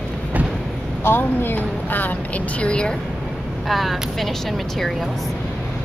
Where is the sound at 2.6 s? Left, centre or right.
Centre.